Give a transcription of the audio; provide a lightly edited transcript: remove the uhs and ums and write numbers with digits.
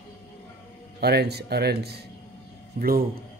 Orange, orange, blue.